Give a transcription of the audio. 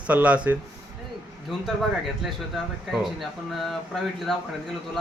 सल्ला असेल? नाही, घेऊन तर बघा, घेतल्याशिवाय तर आता काही विषय नाही. आपण प्रायव्हेटली दवाखान्यात गेलो तो.